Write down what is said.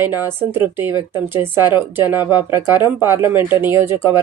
ఆయన అసంతృప్తి వ్యక్తం చేశారు. జనాభా ప్రకారం పార్లమెంటు నియోజకవర్గ.